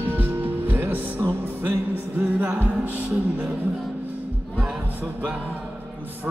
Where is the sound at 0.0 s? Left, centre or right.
Right.